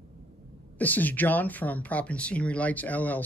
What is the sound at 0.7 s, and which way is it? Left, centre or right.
Speech, centre.